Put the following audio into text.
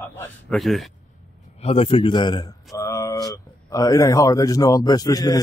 Okay. How'd they figure that out? It ain't hard. They just know I'm the best fisherman in